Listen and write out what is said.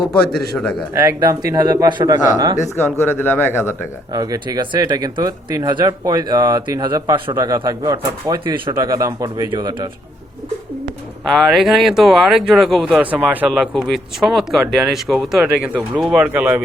3500 টাকা। একদম 3500 টাকা না? ডিসকাউন্ট করে দিলাম 1000 টাকা। ওকে, ঠিক আছে। এটা কিন্তু 3500 টাকা থাকবে, অর্থাৎ 3500 টাকা দাম পড়বে এই জোড়াটার। আর এখানে কিন্তু আরেক জোড়া কবুতর আছে, মাশাআল্লাহ খুবই চমৎকার ড্যানিশ কবুতর। এটা কিন্তু ব্লু বার কালার।